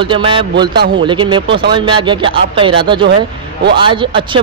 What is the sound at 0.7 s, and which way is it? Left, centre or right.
Speech, right.